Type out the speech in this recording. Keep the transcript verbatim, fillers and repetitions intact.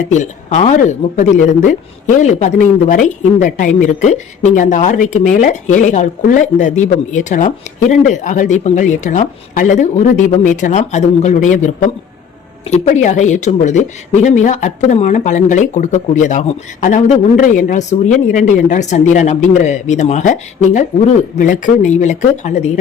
ஆறு முப்பதிலிருந்து ஏழு பதினைந்து வரை இந்த டைம் இருக்கு. நீங்க அந்த ஆறரைக்கு மேல ஏழை காலுக்குள்ள இந்த தீபம் ஏற்றலாம். இரண்டு அகல் தீபங்கள் ஏற்றலாம் அல்லது ஒரு தீபம் ஏற்றலாம். அது உங்களுடைய விருப்பம். இப்படியாக ஏற்றும் பொழுது மிக மிக அற்புதமான பலன்களை கொடுக்கக்கூடியதாகும். அதாவது ஒன்று என்றால் சூரியன், இரண்டு என்றால் சந்திரன் அப்படிங்கிற விதமாக நீங்கள் ஒரு விளக்கு, நெய் விளக்கு அல்லது.